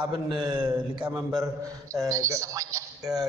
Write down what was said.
አብን ሊቀመንበር። ይሰማኛል።